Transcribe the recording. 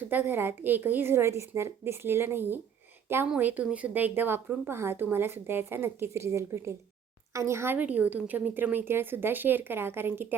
सुद्धा घरात एकही झुरळ दिसलेलं नाही. त्यामुळे तुम्हीसुद्धा एकदा वापरून पहा, तुम्हालासुद्धा याचा नक्कीच रिझल्ट भेटेल. आणि हा व्हिडिओ तुमच्या मित्रमैत्रिणींसुद्धा शेअर करा, कारण की त्या